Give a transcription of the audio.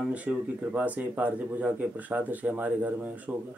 शिव की कृपा से पार्वती पूजा के प्रसाद से हमारे घर में सुख।